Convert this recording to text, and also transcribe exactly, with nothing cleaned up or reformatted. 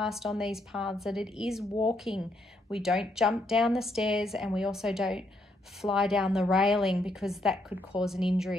On these paths that it is walking. We don't jump down the stairs, and we also don't fly down the railing because that could cause an injury.